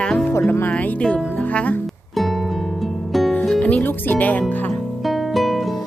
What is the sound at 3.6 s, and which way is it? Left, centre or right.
Speech, left.